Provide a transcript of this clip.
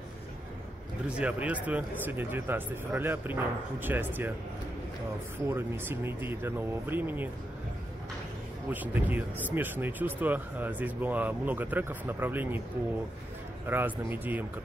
Друзья, приветствую! Сегодня 19 февраля, принял участие в форуме «Сильные идеи для нового времени». Очень такие смешанные чувства. Здесь было много треков, направлений по разным идеям,